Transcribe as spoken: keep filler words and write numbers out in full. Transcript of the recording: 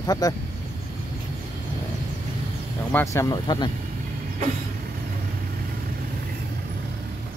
Thất đây. Để các bác xem nội thất này.